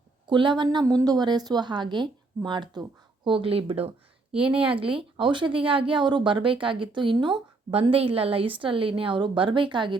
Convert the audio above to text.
ಕುಲವನ್ನು ಮುಂದುವರೆಸುವ ಹಾಗೆ ಮಾಡ್ತು. ಹೋಗಲಿ ಬಿಡು, ಏನೇ ಆಗಲಿ ಔಷಧಿಗಾಗಿ ಅವರು ಬರಬೇಕಾಗಿತ್ತು, ಇನ್ನೂ ಬಂದೇ ಇಲ್ಲಲ್ಲ, ಇಷ್ಟರಲ್ಲಿನೇ ಅವರು ಬರಬೇಕಾಗಿತ್ತು.